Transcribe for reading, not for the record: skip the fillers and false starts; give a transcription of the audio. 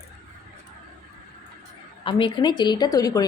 আমি এখানে জেলিটা তৈরি করে।